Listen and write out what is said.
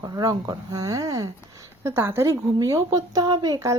রং করো। হ্যাঁ, তো তাড়াতাড়ি ঘুমিয়েও পড়তে হবে কাল।